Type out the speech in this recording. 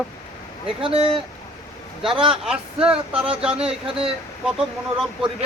এখানে যারা আসছে তারা জানে এখানে কত মনোরম পরিবেশ।